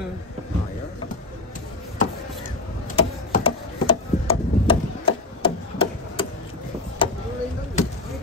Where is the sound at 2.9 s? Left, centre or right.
Centre.